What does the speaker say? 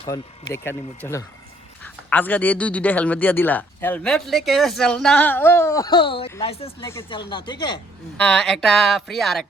এখন দেখা নিমু, চলো। আজকে দিয়ে দুই দুইটা হেলমেট দিয়া দিলা। हेलमेट लेके चलना, ओ लाइसेंस लेके चलना, ठीक है। একটা ফ্রি আর।